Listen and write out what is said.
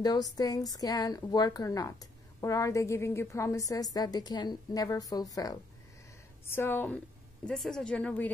Those things can work or not? Or are they giving you promises that they can never fulfill? So this is a general reading.